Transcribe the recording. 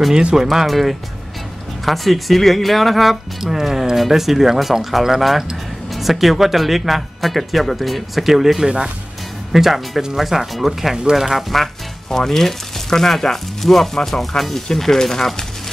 ตัวนี้สวยมากเลย คลาสสิกสีเหลืองอีกแล้วนะครับแหมได้สีเหลืองมา2คันแล้วนะ สเกลก็จะเล็กนะ ถ้าเกิดเทียบกับตัวนี้สเกลเล็กเลยนะ เนื่องจากมันเป็นลักษณะของรถแข่งด้วยนะครับ มาห่อนี้ก็น่าจะรวบมา2คันอีกเช่นเคยนะครับ